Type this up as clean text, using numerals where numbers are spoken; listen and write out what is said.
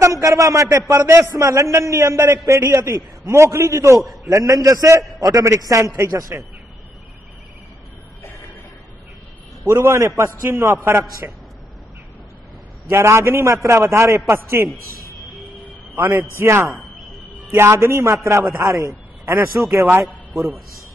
કરવા માટે પરદેશમાં લંડનની અંદર એક પેઢી હતી, મોકલી દીધો. લંડન જશે, ઓટોમેટિક શાંત થઈ જશે. પૂર્વ અને પશ્ચિમનો આ ફરક છે. જ્યાં રાગની માત્રા વધારે પશ્ચિમ, અને જ્યાં ત્યાગની માત્રા વધારે એને શું કહેવાય? પૂર્વ.